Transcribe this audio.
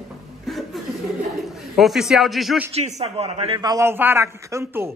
Oficial de justiça agora. Vai levar o alvará que cantou.